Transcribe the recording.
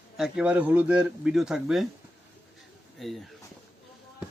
একেবারে হলুদের ভিডিও থাকবে। এই যে।